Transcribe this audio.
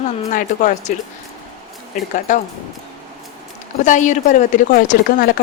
നന്നായിട്ട് കുഴച്ചെടുക്കാം കേട്ടോ. അപ്പോൾ ഈ ഒരു പരുവത്തിൽ കുഴച്ചെടുക്കുക. നല്ല